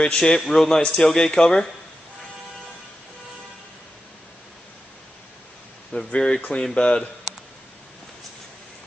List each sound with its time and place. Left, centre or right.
0.0 s a man's voice: centre
6.1 s a man's voice: centre